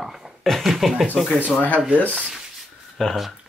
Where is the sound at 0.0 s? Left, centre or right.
Centre.